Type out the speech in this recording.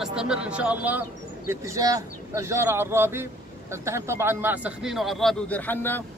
نستمر إن شاء الله باتجاه الجارة عرابي، نلتحم طبعا مع سخنين وعرابي ودير حنا.